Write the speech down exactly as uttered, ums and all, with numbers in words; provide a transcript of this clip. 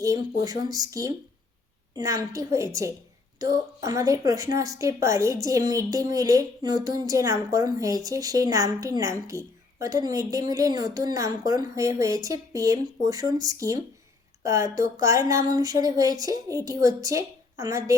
M পোষণ scheme নামটি হয়েছে। তো আমাদের প্রশ্ন আসতে পারে যে মিড ডে মিলের নতুন যে নামকরণ হয়েছে, সেই নামটির নাম কি? অর্থাৎ মিড ডে মিলের নতুন নামকরণ হয়ে হয়েছে পিএম পোষণ স্কিম। তো কার নাম অনুসারে হয়েছে? এটি হচ্ছে আমাদের।